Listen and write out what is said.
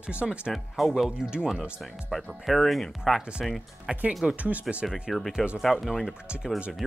to some extent, how well you do on those things by preparing and practicing. I can't go too specific here because without knowing the particulars of your